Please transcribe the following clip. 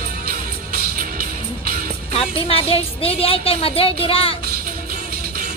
Happy Mother's Day di ay kay Mother dira.